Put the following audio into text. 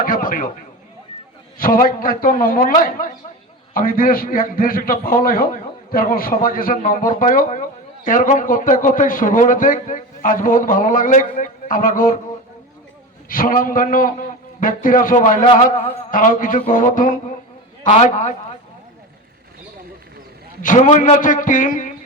রাখে পারিও। সবাই তো নম্বর নাই, আমি দিনেশ এক দিনেশ একটা পাওলাই হোক, এরকম সবাই এসে নম্বর পাইও। এরকম করতে করতে শুরু হতে আজ বহুত ভালো লাগলে। আমরা গোর স্বনামধন্য ব্যক্তিরা সব আইলা হাত, তারাও কিছু কবতুন। আজ ঝুমুর নাচের টিম।